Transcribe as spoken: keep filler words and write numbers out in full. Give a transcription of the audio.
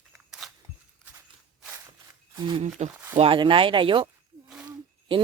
อืมตัวว่าจังไดได้เยอะ